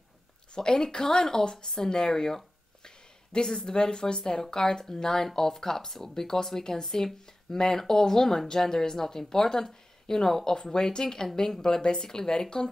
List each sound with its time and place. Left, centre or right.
0.6 s speech: left